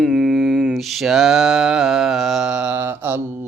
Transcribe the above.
ইনশাআল্লাহ।